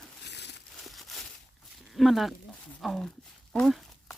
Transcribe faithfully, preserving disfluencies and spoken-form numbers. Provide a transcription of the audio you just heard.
มาละเอาโอ้ย